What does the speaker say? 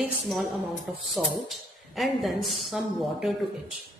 Take small amount of salt and then some water to it.